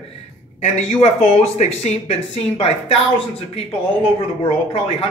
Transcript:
And the UFOs, they've been seen by thousands of people all over the world, probably